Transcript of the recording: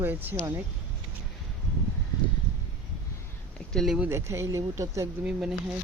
হয়েছে অনেক। একটা লেবু দেখা, এই লেবুটা তো একদমই মানে হয়।